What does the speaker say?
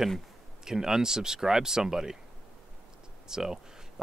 Can unsubscribe somebody. So.